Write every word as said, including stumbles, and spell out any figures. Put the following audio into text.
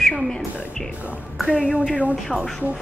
上面的这个可以用这种挑书。